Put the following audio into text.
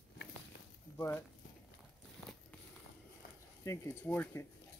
But I think it's worth it.